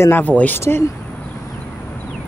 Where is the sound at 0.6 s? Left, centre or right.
Left.